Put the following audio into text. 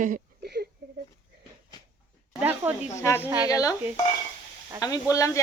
দেখো দিদি শাক নিয়ে গেল। আমি বললাম যে।